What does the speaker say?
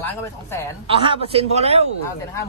ล้านก็ไป200,000 เอา5%พอแล้ว 5%